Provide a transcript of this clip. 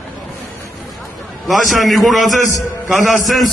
ლაშა ნიგურაძეს გადასცემს.